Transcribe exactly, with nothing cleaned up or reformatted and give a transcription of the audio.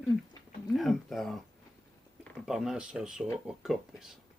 Hämta bearnaisesås och, och kapris.